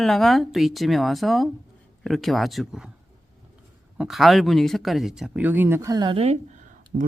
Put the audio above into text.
칼라가 또 이쯤에 와서 이렇게 와주고 가을 분위기 색깔이 됐죠. 여기 있는 칼라를.